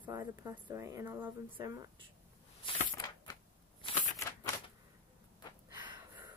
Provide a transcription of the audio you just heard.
Father passed away, and I love him so much.